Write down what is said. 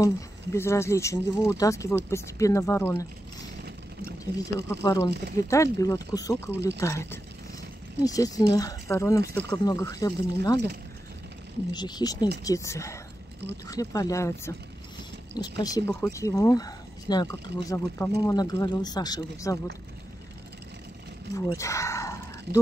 Он безразличен. Его утаскивают постепенно вороны. Я видела, как ворона подлетает, берет кусок и улетает. Естественно, воронам столько много хлеба не надо. Они же хищные птицы. Вот и хлеб валяется. Ну, спасибо хоть ему. Не знаю, как его зовут. По-моему, она говорила, Саша его зовут. Вот.